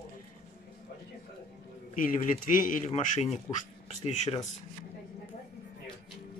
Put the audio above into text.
Или в Литве, или в машине кушать в следующий раз.